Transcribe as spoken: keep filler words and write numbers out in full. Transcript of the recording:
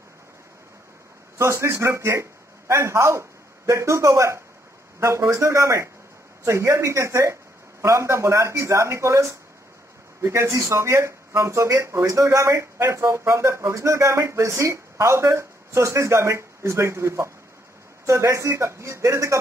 Socialist group came and how they took over the provisional government. So here we can say from the monarchy Tsar Nicholas, we can see Soviet, from Soviet provisional government, and from, from the provisional government we'll see how the socialist government is going to be formed. So that's the, there is the.